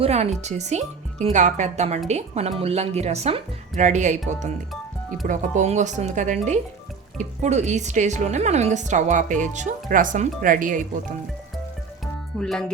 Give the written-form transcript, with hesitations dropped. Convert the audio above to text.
రానిచ్చేసి ఇంకా ఆపేద్దామండి. మనం ముల్లంగి రసం రెడీ అయిపోతుంది. ఇప్పుడు ఒక పొంగు వస్తుంది కదండి. ఇప్పుడు ఈ స్టేజ్లోనే మనం ఇంకా స్టవ్ ఆపేయచ్చు. రసం రెడీ అయిపోతుంది. ముల్లంగి.